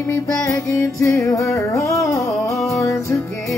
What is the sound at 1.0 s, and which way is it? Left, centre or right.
Music, left.